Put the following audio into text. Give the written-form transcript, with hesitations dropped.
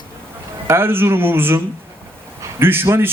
Erzurum'umuzun düşman.